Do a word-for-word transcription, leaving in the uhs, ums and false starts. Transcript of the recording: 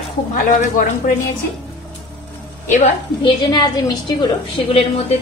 খুব ভালোভাবে গরম করে নিয়েছি। এবার ভেজে নেওয়া যে মিষ্টিগুলো সেগুলোর মধ্যে।